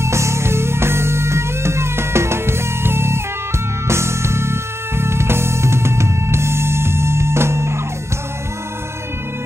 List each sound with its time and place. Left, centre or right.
0.0 s music: right